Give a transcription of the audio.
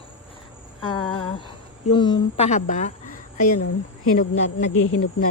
Yung pahaba, ayun oh, hinog na, naghihinog na.